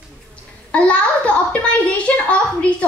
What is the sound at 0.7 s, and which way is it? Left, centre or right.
A child's voice, centre.